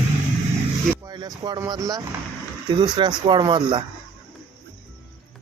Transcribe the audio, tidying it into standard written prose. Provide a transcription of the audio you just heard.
ती पहिल्या स्क्वॉडमधला, ती दुसऱ्या स्क्वॉडमधला.